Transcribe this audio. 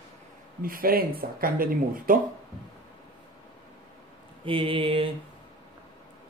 Differenza cambia di molto. E.